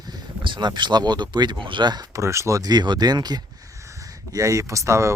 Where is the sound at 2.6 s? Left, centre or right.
Right.